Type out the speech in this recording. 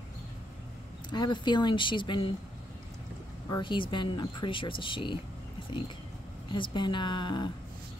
I have a feeling she's been, or he's been, I'm pretty sure it's a she, I think, has been.